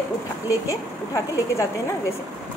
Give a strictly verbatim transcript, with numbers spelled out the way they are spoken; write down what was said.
उठा लेके उठा के लेके जाते हैं ना, वैसे।